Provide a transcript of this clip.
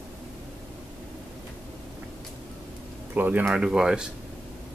Plug in our device.